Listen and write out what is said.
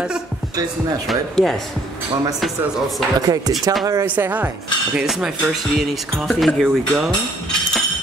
Jason Nash, right? Yes. Well, my sister is also... Okay, tell her I say hi. Okay, this is my first Viennese coffee. Here we go.